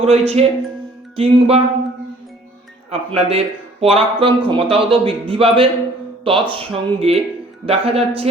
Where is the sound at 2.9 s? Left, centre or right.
Right.